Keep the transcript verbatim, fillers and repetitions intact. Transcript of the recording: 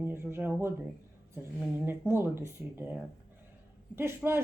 Мені ж вже годи, це ж мені не к молодості йде. Пішла.